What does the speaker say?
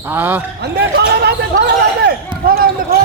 아. 안 돼, 파란 안 돼, 파란 안 돼, 파란 안 돼, 파란.